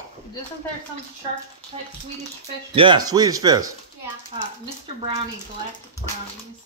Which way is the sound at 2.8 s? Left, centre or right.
Centre.